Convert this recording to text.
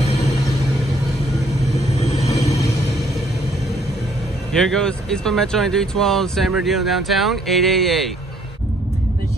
Here goes Eastbound Metro 312, San Bernardino downtown, 888. But